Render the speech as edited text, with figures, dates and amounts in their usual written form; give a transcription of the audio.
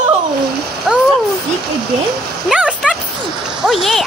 Oh. Sick again? No, it's not sick. Oh yeah.